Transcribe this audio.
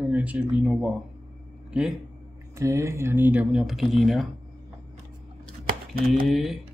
Dengan Chevy Nova. Okey, yang ni dia punya packaging dia. Okey.